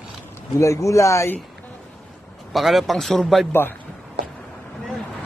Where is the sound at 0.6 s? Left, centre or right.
Left.